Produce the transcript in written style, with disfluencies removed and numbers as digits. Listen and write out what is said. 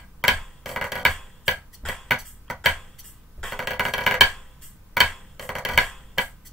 (no speech)